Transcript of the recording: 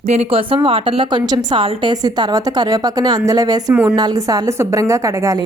దీనికోసం వాటర్లో కొంచెం సాల్ట్ వేసి తర్వాత కరివేపాకుని అందులో వేసి 3-4 సార్లు శుభ్రంగా కడగాలి.